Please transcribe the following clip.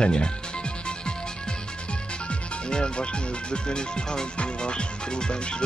Nie wiem, właśnie zbytnio nie słuchałem, ponieważ próbowałem się.